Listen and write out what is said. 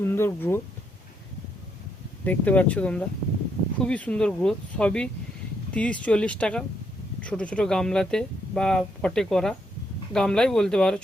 সুন্দর গ্রোথ দেখতে পাচ্ছ তোমরা, খুবই সুন্দর গ্রোথ। সবই 30-40 টাকা, ছোট ছোট গামলাতে বা পটে করা, গামলাই বলতে পারো।